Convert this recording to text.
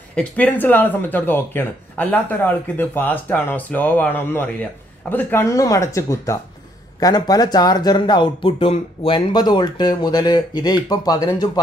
Experience ഉള്ള ആളെ സംബന്ധിച്ചിടത്തോളം ഓക്കെയാണ്, അല്ലാത്ത ഒരാൾക്ക് ഇത് ഫാസ്റ്റ് ആണോ സ്ലോ ആണോ ഒന്നും അറിയില്ല. അപ്പോൾ ഇത് കണ്ണുമടച്ച് കുത്താം. കാരണം പല ചാർജറിന്റെ ഔട്ട്പുട്ടും 9 വോൾട്ട് മുതൽ ഇതേ ഇപ്പം 15ഉം.